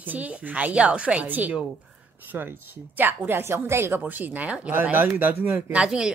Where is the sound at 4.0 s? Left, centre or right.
Right.